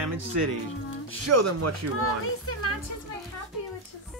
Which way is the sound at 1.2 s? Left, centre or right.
Right.